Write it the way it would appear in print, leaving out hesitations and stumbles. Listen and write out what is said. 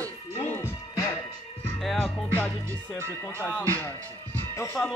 1, rap. É a contagem de sempre, contagiante. Eu falo.